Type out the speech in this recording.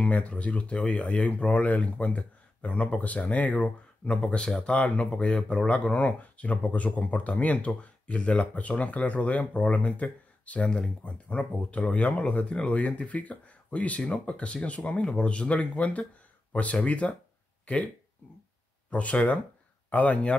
Metros. Decirle usted, oye, ahí hay un probable delincuente, pero no porque sea negro, no porque sea tal, no porque lleve el pelo largo, no, sino porque su comportamiento y el de las personas que le rodean probablemente sean delincuentes. Bueno, pues usted los llama, los detiene, los identifica. Oye, si no, pues que sigan su camino. Pero si son delincuentes, pues se evita que procedan a dañar.